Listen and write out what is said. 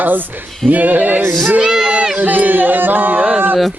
Niech żyje, żyje nam.